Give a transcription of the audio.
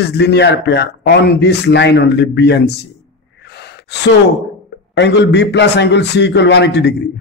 Linear pair on this line only, B and C. So angle B plus angle C equal 180 degree.